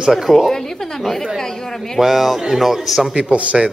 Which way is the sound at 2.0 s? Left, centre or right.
Centre.